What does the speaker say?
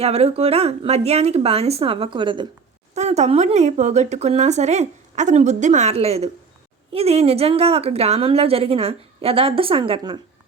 ఎవరూ కూడా మద్యానికి బానిస అవ్వకూడదు. తన తమ్ముడిని పోగొట్టుకున్నా సరే అతని బుద్ధి మారలేదు. ఇది నిజంగా ఒక గ్రామంలో జరిగిన యథార్థ సంఘటన.